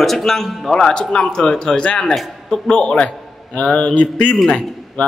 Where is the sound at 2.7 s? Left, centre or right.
Left.